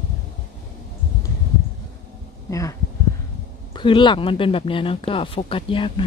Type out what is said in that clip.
เนี่ยค่ะ พื้นหลังมันเป็นแบบเนี้ยเนาะก็โฟกัสยากหน่อย